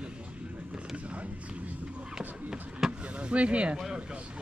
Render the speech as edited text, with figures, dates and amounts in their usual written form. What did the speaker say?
We're here.